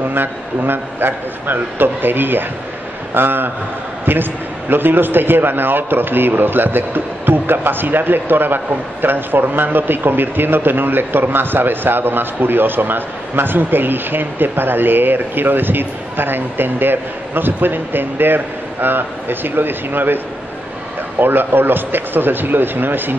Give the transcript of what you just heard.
Una tontería. Los libros te llevan a otros libros, tu capacidad lectora va transformándote y convirtiéndote en un lector más avesado, más curioso, más inteligente para leer, quiero decir, para entender. No se puede entender el siglo XIX o los textos del siglo XIX sin